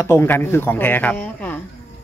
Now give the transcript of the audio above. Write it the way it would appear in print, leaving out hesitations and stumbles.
ตรงกันก็คือของแท้ครับ ของค่ะ